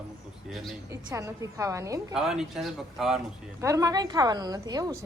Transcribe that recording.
છે નહીં. ઈચ્છા નથી ખાવાની એમ કે? ખાવાની ઈચ્છા છે પણ ખાવાનું છે. ઘરમાં કઈ ખાવાનું નથી એવું છે.